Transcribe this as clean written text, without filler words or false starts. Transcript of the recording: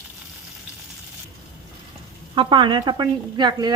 हा पाण्यात आपण टाकलेला.